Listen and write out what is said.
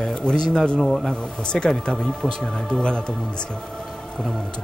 オリジナルのなんか世界に多分1本しかない動画だと思うんですけど、こんなものちょっと。